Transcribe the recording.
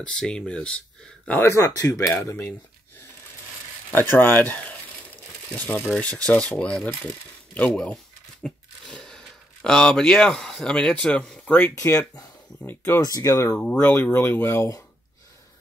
Seam is. Now, it's not too bad. I mean, I tried. Just not very successful at it, but oh well. But yeah, I mean, it's a great kit. It goes together really, really well.